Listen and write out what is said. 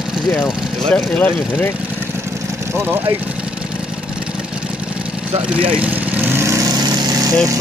Is it 11th, isn't it? Oh no, 8th. Saturday the 8th. April.